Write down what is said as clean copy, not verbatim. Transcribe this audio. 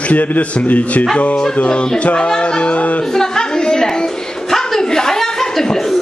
Üfleyebilirsin. İyi ki doğdun Çağrı. Üstüne kalk üfle. Kalk da üfle. Ayağa kalk da üfle.